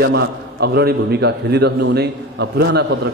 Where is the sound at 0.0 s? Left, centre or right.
Right.